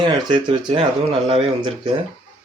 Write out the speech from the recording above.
சேர்த்து வச்சேன், அதுவும் நல்லாவே வந்திருக்கு.